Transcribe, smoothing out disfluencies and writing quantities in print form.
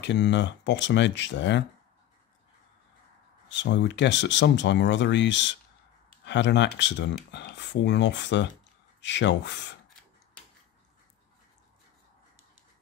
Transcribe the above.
In the bottom edge there. So I would guess at some time or other he's had an accident, fallen off the shelf.